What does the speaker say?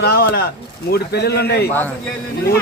రావాలా? 3 పెళ్ళిళ్ళు ఉన్నాయి. 3.